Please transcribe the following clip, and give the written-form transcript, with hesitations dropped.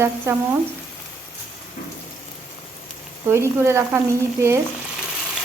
1 চামচ, তৈরি করে রাখা মিহি পেস্ট।